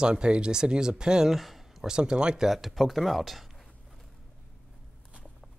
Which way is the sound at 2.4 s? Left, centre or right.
Centre.